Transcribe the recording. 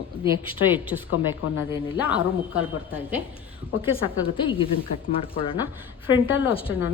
Extra ಹೆಚ್ಚಿಸ್ಕೊಬೇಕು ಅನ್ನೋದೇನಿಲ್ಲ. 6.75 ಬರ್ತಾಯಿದೆ. Okay, ಸಾಕಾಗುತ್ತೆ. ಈಗ ಇದನ್ನು ಕಟ್ ಮಾಡ್ಕೊಳ್ಳೋಣ. ಫ್ರಂಟಲ್ಲೂ ಅಷ್ಟೇ ನಾನು.